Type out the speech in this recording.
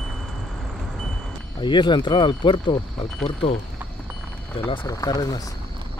Ahí es la entrada al puerto de Lázaro Cárdenas.